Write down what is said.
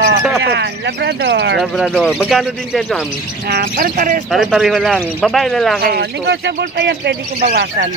Ayan, Labrador. Labrador. Magkano din dyan, ma'am? Pare-parehas po. Pare-pareho lang. Babae, lalaki. Oh, negotiable pa yan, pwede ko bawasan.